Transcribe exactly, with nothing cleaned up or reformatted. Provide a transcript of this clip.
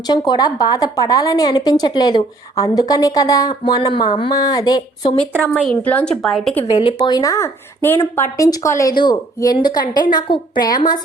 కొంచెం కూడా బాధపడాలని అనిపించట్లేదు. అందుకనే కదా మొన్న మా అమ్మ అదే సుమిత్రమ్మ ఇంట్లోంచి బయటికి వెళ్ళిపోయినా నేను పట్టించుకోలేదు. ఎందుకంటే నాకు ప్రేమ.